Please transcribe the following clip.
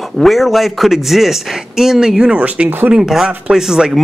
where life could exist in the universe, including perhaps places like